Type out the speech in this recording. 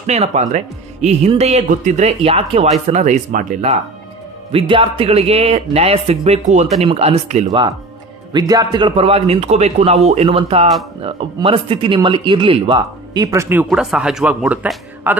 ಏನಪ್ಪಾ ಅಂದ್ರೆ, ಈ ಹಿಂದೆಯೇ ಗೊತ್ತಿದ್ರೆ ಯಾಕೆ ವಾಯ್ಸನ್ನ ರೈಸ್ ಮಾಡಲಿಲ್ಲ? ವಿದ್ಯಾರ್ಥಿಗಳಿಗೆ ನ್ಯಾಯ ಸಿಗಬೇಕು ಅಂತ ನಿಮ್ಗೆ ಅನಿಸ್ಲಿಲ್ವಾ? ವಿದ್ಯಾರ್ಥಿಗಳ ಪರವಾಗಿ ನಿಂತ್ಕೋಬೇಕು ನಾವು ಎನ್ನುವಂಥ ಮನಸ್ಥಿತಿ ನಿಮ್ಮಲ್ಲಿ ಇರ್ಲಿಲ್ವಾ? ಈ ಪ್ರಶ್ನೆಯು ಕೂಡ ಸಹಜವಾಗಿ ಮೂಡುತ್ತೆ. ಆದ್ರೆ